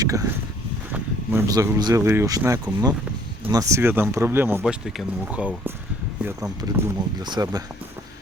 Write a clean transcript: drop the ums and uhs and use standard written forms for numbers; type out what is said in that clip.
Ми б загрузили його шнеком, но у нас з світом проблема, бачите, яке ноу-хау. Я там придумав для себе.